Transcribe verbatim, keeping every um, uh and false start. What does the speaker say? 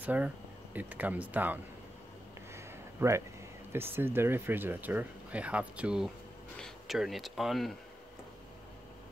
It comes down. Right, this is the refrigerator. I have to turn it on.